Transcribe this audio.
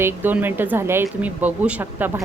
1-2 मिनटं झाले आहे, तुम्ही बघू शकता.